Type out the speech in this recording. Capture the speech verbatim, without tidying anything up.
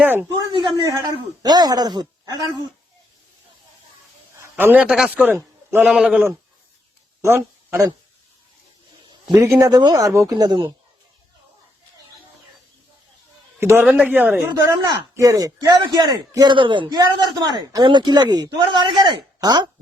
তোর দিকে আপনি হেডার ভূত। এই হাডার ফুট। হেডার ভূত। আপনি একটা কাজ করেন, লন আমার লগে লন, লন হাঁটেন। বিড়ি কিনা দেবো আর বউ কিনা দেবো। কি ধরবেন নাকি আমারে? তোর ধরাম না। কে রে? কে রে? কে রে? কে রে ধরবেন? কে রে ধরে তোমারে? আমি আপনার কি লাগি? তোমার ধরে কে রে? হ্যাঁ।